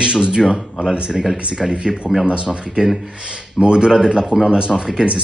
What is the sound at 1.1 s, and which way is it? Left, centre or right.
Speech, centre.